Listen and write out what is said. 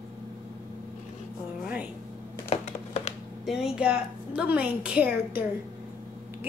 Alright. Then we got the main character.